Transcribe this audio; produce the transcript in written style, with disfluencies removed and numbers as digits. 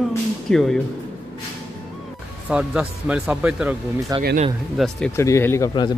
के हो यो? Sir just मैले सबैतिर घुमिसकेँ होइन, जस्ट एकचोटि यो हेलिकप्टरमा चाहिँ।